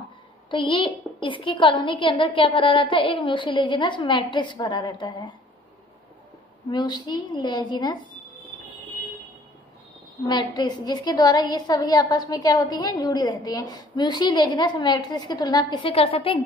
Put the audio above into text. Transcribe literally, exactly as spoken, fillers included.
तो ये इसकी कॉलोनी के अंदर क्या भरा रहता है, एक म्यूसिलेजिनस मैट्रिक्स भरा रहता है, म्यूसिलेजिनस मैट्रिक्स, जिसके द्वारा ये सभी आपस में क्या होती हैं, जुड़ी रहती हैं। म्यूसिलेजिनस मैट्रिक्स की तुलना आप किससे कर सकते हैं?